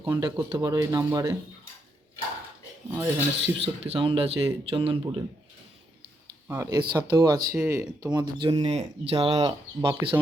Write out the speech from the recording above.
Contact করতে পারো এই নাম্বারে। আর এখানে শিবশক্তি সাউন্ড আছে চন্দনপুরে। আর এর সাথেও আছে তোমাদের জন্যে যারা বাপি সাউন্ড।